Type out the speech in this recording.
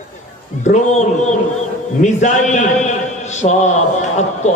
Drone, missile সব।